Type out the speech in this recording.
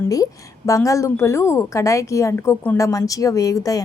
బంగాళదుంపలు కడాయికి అంటుకోకుండా మంచిగా వేగుతాయి.